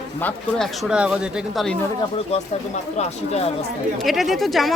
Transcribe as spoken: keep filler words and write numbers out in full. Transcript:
মাত্র একশো টাকা গজ। এটা কিন্তু আর ইনারের কাপড়ের গজ থাকবে মাত্র আশি টাকা গজ থাকবে। এটা দিয়ে তো জামা।